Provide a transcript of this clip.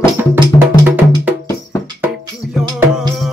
ଫୁଲ।